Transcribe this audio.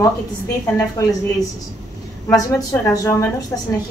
Και τις δήθεν εύκολες λύσεις. Μαζί με τους εργαζόμενους θα συνεχίσουμε.